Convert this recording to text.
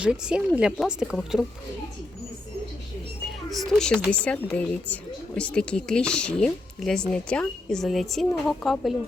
Ножиці для пластикових труб 169. Ось такі кліщі для зняття ізоляційного кабелю.